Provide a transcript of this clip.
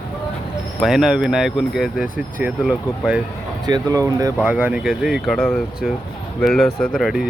పైన వినాయకునికి అయితే చేతులకు పై చేతిలో ఉండే భాగానికి అయితే ఇక్కడ వెల్డర్స్ అయితే రెడీ.